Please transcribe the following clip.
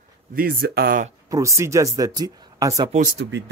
These are procedures that are supposed to be